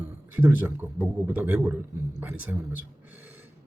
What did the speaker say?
휘둘리지 않고 모국어보다 외국어를 많이 사용하는 거죠.